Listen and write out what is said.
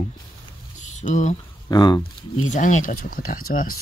쑥. 위장에도 좋고 다 좋았어.